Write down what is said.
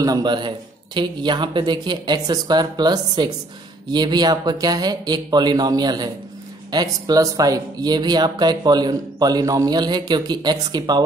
Number है। ठीक, यहाँ पे देखिए x square plus 6, ये भी आपका क्या है, एक पॉलिनोमियल है। x plus 5, ये भी आपका एक पॉलिनोमियल है क्योंकि x की पावर।